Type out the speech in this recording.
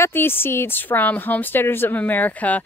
Got these seeds from Homesteaders of America.